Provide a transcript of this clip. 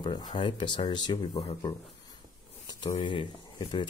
High pressure ratio' ব্যৱহাৰ কৰোঁ। তো সেইটোৱে।